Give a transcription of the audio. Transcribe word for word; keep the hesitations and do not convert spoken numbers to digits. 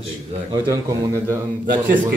Exact. Uite încă o monedă în Dar ce.